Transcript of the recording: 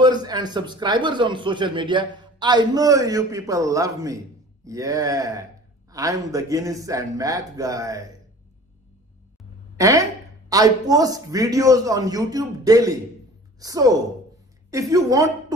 And subscribers on social media, I know you people love me. Yeah, I'm the Guinness and math guy. And I post videos on YouTube daily. So, if you want to